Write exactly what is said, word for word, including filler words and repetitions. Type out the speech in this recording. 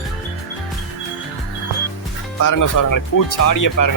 பாருங்க சாருங்களே, பூச்சாடியை பாருங்க.